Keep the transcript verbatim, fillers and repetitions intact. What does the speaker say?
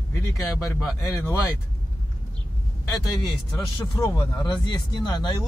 Великая борьба. Эллен Уайт. Эта весть расшифрована, разъяснена наилучшим.